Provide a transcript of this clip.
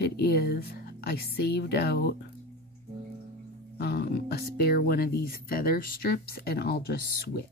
It is, I saved out a spare one of these feather strips, and I'll just switch.